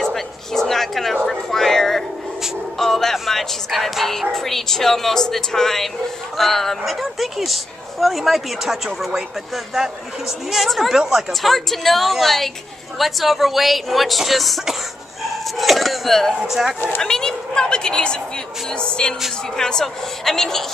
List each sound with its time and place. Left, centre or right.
0.0 s a sound: centre
2.8 s speech: centre
11.5 s speech: centre
16.4 s speech: centre
17.0 s speech: centre